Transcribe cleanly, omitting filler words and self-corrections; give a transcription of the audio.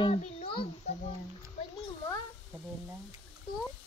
Bilog. May lima. Sa diin lang.